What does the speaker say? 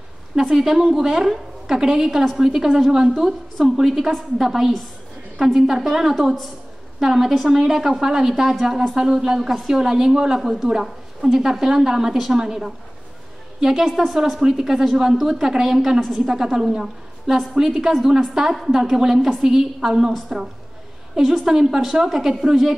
Necessitem un govern que cregui que les polítiques de joventut són polítiques de país, que ens interpel·len a tots, de la mateixa manera que ho fa l'habitatge, la salut, l'educació, la llengua o la cultura. Ens interpel·len de la mateixa manera. I aquestes són les polítiques de joventut que creiem que necessita Catalunya, les polítiques d'un estat del que volem que sigui el nostre. És justament per això que aquest projecte